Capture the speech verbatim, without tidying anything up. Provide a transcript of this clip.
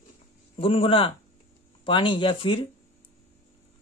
गुनगुना पानी या फिर।